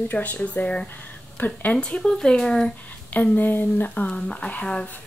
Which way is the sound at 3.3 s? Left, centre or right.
Left.